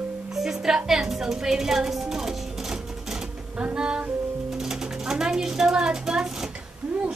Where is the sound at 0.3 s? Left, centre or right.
Centre.